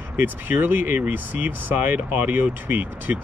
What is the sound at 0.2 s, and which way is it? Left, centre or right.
Speech, right.